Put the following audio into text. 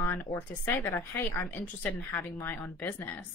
Or to say that, hey, I'm interested in having my own business.